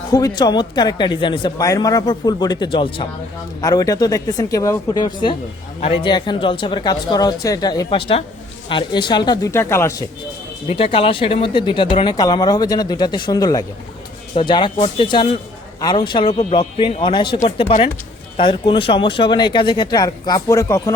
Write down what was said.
খুবই চমৎকার একটা ডিজাইন হয়েছে, পায়ের মারার পর ফুল বডিতে জলছাপ। আর ওইটা তো দেখতেছেন কিভাবে ফুটে উঠছে। আর এই যে এখন জলছাপের কাজ করা হচ্ছে, এটা এই পাশটা। আর এই শালটা দুইটা কালার শেড, দুইটা কালার শেডের মধ্যে দুইটা ধরনের কালার মারা হবে যেন দুইটাতে সুন্দর লাগে। তো যারা করতে চান আড়ং শালের উপর ব্লক প্রিন্ট অনায়াসে করতে পারেন, তাদের কোনো সমস্যা হবে না এই কাজের ক্ষেত্রে। আর কাপড়ে কখনো